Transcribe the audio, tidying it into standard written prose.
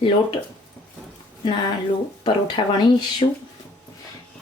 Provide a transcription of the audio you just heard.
લોટના પરોઠા વણીશું.